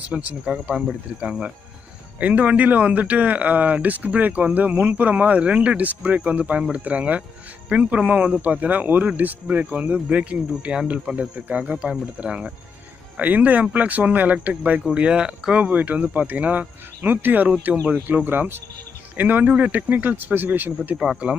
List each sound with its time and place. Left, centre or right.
0.0 s speech: right
0.5 s speech: centre
1.2 s speech: centre